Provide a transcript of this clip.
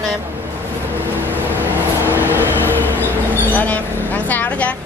Anh em. Đây anh em, đằng sau đó chứ.